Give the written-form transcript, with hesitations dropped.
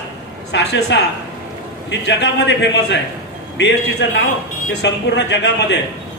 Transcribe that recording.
606 ही जगामध्ये फेमस आहे. बीएसटीचं नाव हे संपूर्ण जगामध्ये आहे.